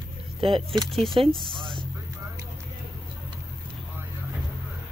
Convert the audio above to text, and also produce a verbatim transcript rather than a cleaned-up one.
That fifty cents.